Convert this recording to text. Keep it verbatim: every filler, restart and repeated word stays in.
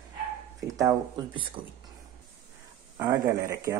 Fritar os biscoitos. Ah, galera, aqui é a